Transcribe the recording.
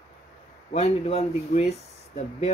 101 degrees, the